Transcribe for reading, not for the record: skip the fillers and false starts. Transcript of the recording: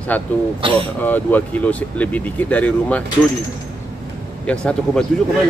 2 kilo lebih dikit dari rumah Dodi. Yang 1,7 kemana?